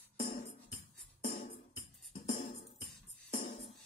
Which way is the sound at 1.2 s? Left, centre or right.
Left.